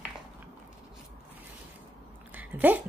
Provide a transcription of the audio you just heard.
Then